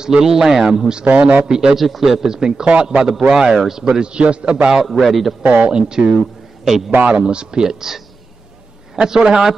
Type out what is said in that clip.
Little lamb who's fallen off the edge of the cliff has been caught by the briars, but is just about ready to fall into a bottomless pit. That's sort of how I